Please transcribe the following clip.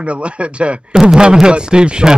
To Robin Hood Steve Chen.